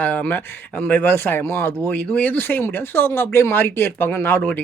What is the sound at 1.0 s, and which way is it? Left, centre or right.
Speech, left.